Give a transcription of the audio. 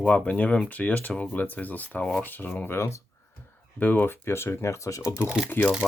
Łaby. Nie wiem, czy jeszcze w ogóle coś zostało, szczerze mówiąc. Było w pierwszych dniach coś o duchu Kijowa.